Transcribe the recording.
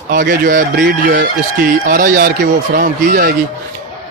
आगे जो है ब्रीड जो है इसकी RIR की वो फराहम की जाएगी।